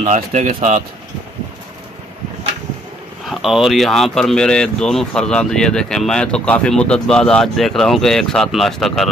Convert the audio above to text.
नाश्ते के साथ। और यहाँ पर मेरे दोनों फर्जंद ये देखें, मैं तो काफ़ी मुद्दत बाद आज देख रहा हूँ कि एक साथ नाश्ता कर।